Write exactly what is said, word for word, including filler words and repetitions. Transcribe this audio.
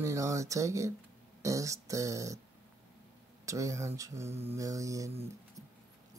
Dollar ticket is the three hundred million.